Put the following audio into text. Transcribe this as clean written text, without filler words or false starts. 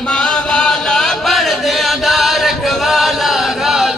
والا، پردیاں دا رکھوالا۔